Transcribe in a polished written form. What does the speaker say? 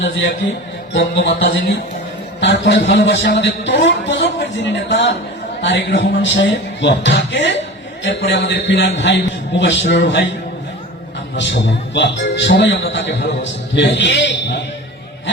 জিয়াকে, বঙ্গমাতা যিনি, তারপরে ভালোবাসে আমাদের তরুণ প্রজন্মের যিনি নেতা তারেক রহমান সাহেব তাকে, এরপরে আমাদের পিনাক ভাই, মুবাশশির ভাই, আমরা সবাই সবাই আমরা তাকে ভালোবাসি। ঠিক। হ্যাঁ।